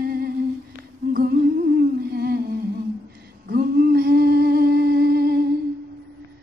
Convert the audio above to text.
गुम है, गुम है।